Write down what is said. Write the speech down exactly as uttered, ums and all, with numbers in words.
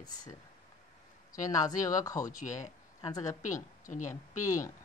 次。所以脑子有个口诀，像这个病就念病。